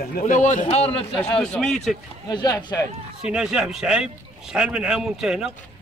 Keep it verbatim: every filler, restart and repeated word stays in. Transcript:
ولا واد حار ولا حتى حاجة. سميتك؟ نجاح بشعيب. سي نجاح بشعيب، شحال من عام وانت هنا؟